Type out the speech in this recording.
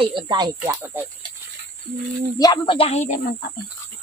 Legai kiak legai. Dia empat jahe dia mantap.